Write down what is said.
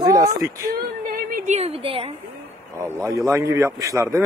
Lastik. Korktun değil mi diyor bir de. Allah, yılan gibi yapmışlar değil mi?